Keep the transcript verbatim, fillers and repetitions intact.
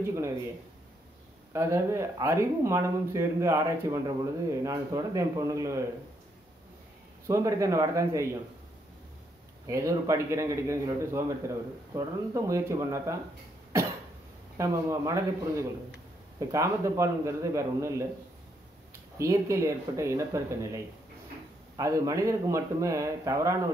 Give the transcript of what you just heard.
புரிஞ்சுக்கணும் இதையே. அதாவது அறிவும் மனமும் சேர்ந்து ஆராய்ச்சி பண்ணுற பொழுது நான் தொடர்ந்து என் பொண்ணுங்களை சோம்பேறித்தனம் வரதான் செய்யும். ஏதோ ஒரு படிக்கிறேன் கிடைக்கிறேன்னு சொல்லிட்டு சோம்பேறித்தனம் வரும். தொடர்ந்து முயற்சி பண்ணால் தான் நம்ம ம- மனதை புரிந்து கொள்கிறது. இந்த காமத்துப்பால்ங்கிறது வேறு ஒன்றும் இல்லை, இயற்கையில் ஏற்பட்ட இனப்பெருக்க நிலை. அது மனிதனுக்கு மட்டுமே தவறான.